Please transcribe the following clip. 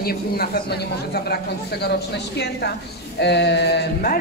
Na pewno nie może zabraknąć w tegoroczne święta.